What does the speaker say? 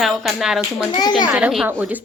कारण आरवचं मन कसं चंचल आहे. हा ओजस.